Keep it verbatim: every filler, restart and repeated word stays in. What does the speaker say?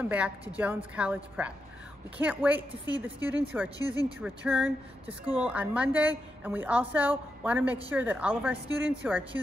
Back to Jones College Prep. We can't wait to see the students who are choosing to return to school on Monday, and we also want to make sure that all of our students who are choosing